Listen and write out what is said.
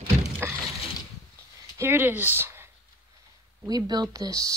Here it is. We built this.